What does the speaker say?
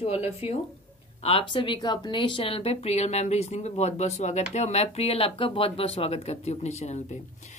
To all of you. आप सभी का अपने इस चैनल पे प्रियल मैम रीजनिंग पे बहुत बहुत स्वागत है और मैं प्रियल आपका बहुत बहुत स्वागत करती हूँ अपने चैनल पे।